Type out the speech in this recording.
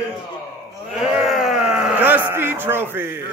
Dusty Trophy.